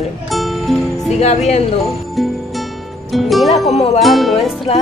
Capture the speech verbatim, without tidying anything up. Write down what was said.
Siga viendo. Mira cómo va nuestra.